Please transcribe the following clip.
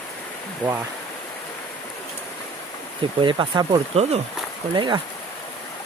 Buah. Se puede pasar por todo, colega.